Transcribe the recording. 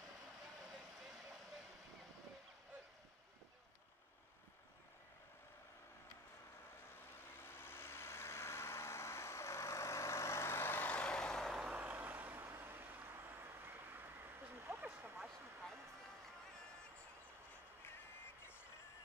Kažin kokas še mašinkainensa?